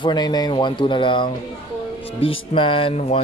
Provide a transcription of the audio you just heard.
499, 1.2 na lang. Beastman,